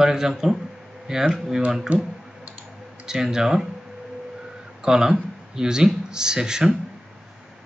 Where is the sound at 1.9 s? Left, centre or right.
Right.